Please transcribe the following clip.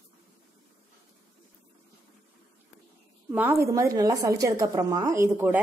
மாவு இது மாதிரி நல்லா சலிச்சதுக்கு அப்புறமா இது கூட